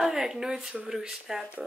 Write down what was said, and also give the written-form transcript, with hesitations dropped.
Ga ik nooit zo vroeg slapen.